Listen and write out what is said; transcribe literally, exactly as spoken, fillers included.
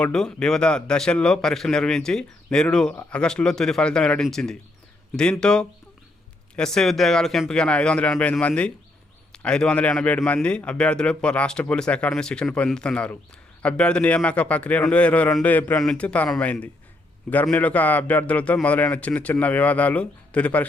Board వివిధ దశల్లో పరీక్షలు నిర్వహించి నిరుడు ఆగస్టులో తుది ఫలితం వెల్లడించింది. దీంతో ఎస్ఐ ఉద్యోగాలకు ఎంపికైన ఐదు వందల ఎనభై ఎనిమిది మంది ఐదు వందల ఎనభై ఏడు మంది అభ్యర్థులు రాష్ట్ర పోలీస్ అకాడమీ శిక్షణ పొందుతున్నారు. అభ్యర్థి నియామక ప్రక్రియ రెండు వేల ఇరవై రెండు ఏప్రిల్ నుంచి ప్రారంభమైంది. గర్భిణీలకు అభ్యర్థులతో మొదలైన చిన్న చిన్న వివాదాలు తుది పరీక్ష.